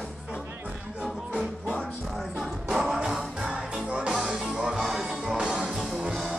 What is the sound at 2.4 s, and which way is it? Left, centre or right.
Music, centre.